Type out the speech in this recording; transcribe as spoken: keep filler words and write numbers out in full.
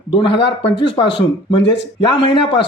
दोन हजार पंचवीस पासून, म्हणजेच या महिन्यापासून.